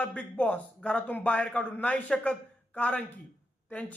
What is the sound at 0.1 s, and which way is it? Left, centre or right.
Speech, left.